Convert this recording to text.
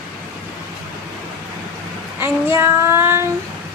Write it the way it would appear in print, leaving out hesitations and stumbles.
อันยอง